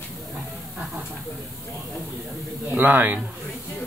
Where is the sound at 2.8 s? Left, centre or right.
Right.